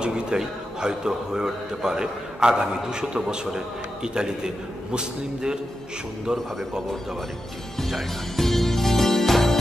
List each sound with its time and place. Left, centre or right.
0.0 s a man's voice: centre
7.8 s music: centre